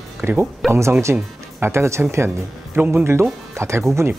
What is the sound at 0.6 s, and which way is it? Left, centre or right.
Speech, centre.